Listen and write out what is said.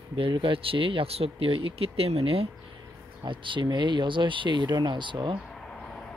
매일같이 약속되어 있기 때문에 아침에 6시에 일어나서.